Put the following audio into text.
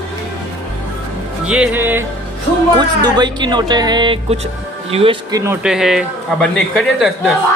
ये है कुछ दुबई की नोटें हैं, कुछ यूएस की नोटें हैं। આ બંને એક જ 10 10.